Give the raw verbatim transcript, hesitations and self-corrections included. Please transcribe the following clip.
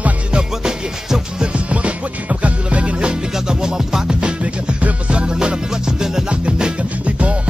Watching a brother get choked and smothered quick. I'm constantly making hits because I want my pockets bigger. If a sucker wanna flex, then I knock a nigga. He fall.